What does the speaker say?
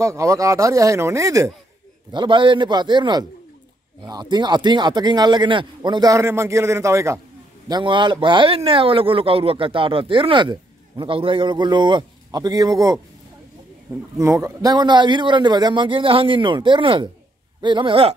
කව කාට හරි ඇහෙනව නේද? පුතාලා බය වෙන්න එපා, තේරුණාද? අතකින් අල්ලගෙන ඔන්න උදාහරණයක් මං කියලා දෙන තව එකක්. දැන් ඔයාලා බය වෙන්නේ නෑ ඔයගොල්ලෝ කවුරුවක්වත් කාටවත්, තේරුණාද? මොන කවුරු හරි ඔයගොල්ලෝ අපි කියමුකෝ දැන් ඔන්න ආයෙ විහිළු කරන්න එපා. දැන් මං කියන දේ අහන් ඉන්න ඕන. තේරුණාද? මේ ළමයි ඔයා.